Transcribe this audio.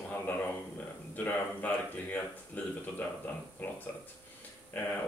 Handlar om dröm, verklighet, livet och döden på något sätt.